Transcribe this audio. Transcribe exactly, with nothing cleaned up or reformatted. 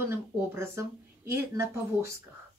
Образом и на повозках.